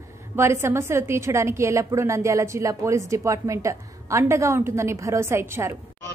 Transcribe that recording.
వారి సమస్యలు తీర్చడానికి ఎల్లప్పుడూ నంద్యాల జిల్లా పోలీస్ డిపార్ట్మెంట్ అండగా ఉంటుందని భరోసా ఇచ్చారు.